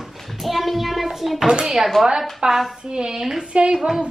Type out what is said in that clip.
É a minha massinha. Oli, agora paciência e vamos